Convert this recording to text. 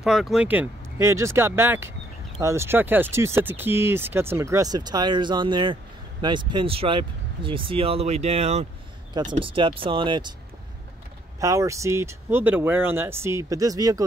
Park Lincoln. Hey, I just got back. This truck has two sets of keys, got some aggressive tires on there. Nice pinstripe, as you see all the way down. Got some steps on it. Power seat, a little bit of wear on that seat, but this vehicle